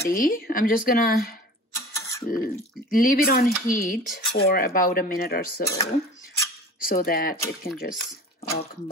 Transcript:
I'm just gonna leave it on heat for about a minute or so, so that it can just all combine.